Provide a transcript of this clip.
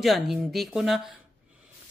Dyan. Hindi ko na.